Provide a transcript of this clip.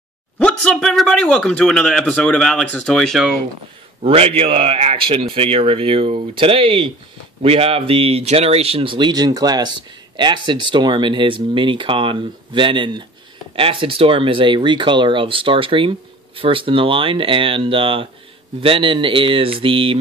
What's up, everybody? Welcome to another episode of Alex's Toy Show, regular action figure review. Today, we have the Generations Legion class Acid Storm in his Minicon Venin. Acid Storm is a recolor of Starscream, first in the line, and Venin is the